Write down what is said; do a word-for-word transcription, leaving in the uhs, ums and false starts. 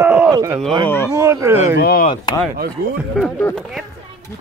Hallo. Mein Gott, ey. Hi. Alles gut?